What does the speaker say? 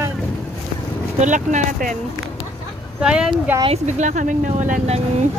Tulak na natin. So ayan guys, bigla kaming nawalan ng